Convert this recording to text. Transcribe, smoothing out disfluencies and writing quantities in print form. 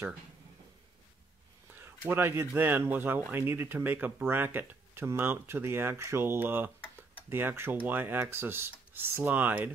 What I did then was I needed to make a bracket to mount to the actual y-axis slide.